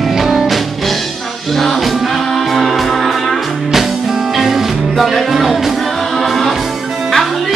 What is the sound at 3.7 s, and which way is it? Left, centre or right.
Music, centre.